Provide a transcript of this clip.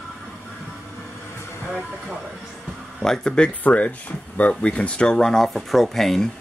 I like the colors. Like the big fridge, but we can still run off of propane.